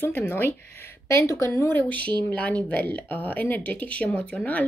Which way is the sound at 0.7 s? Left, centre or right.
Left.